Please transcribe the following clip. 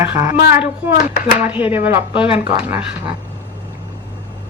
นะคะ มาทุกคนเรามาเท developer กันก่อนนะคะ